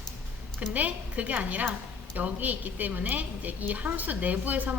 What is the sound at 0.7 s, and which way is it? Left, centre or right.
A woman's voice, right.